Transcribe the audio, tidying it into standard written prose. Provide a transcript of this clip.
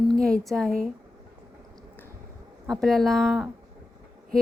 घ्यायचं आहे. आपल्याला.